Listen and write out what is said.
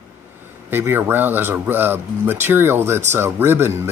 Maybe around, there's a material that's a ribbon.